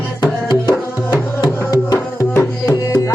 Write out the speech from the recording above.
सतगुरु।